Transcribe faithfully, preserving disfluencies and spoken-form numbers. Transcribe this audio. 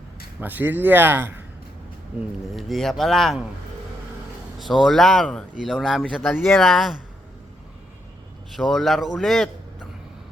Masilya. Hmm, liha pa lang. Solar. Ilaw namin sa talyer ha. Solar ulit.